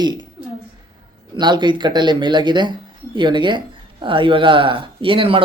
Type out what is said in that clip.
4-5 ಕಟ್ಟಲೆ ಮೇಲಾಗಿದೆ ಇವನಿಗೆ. ಇವಾಗ ಏನೇನು.